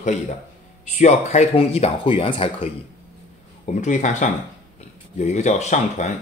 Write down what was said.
可以的，需要开通一档会员才可以。我们注意看上面有一个叫上传。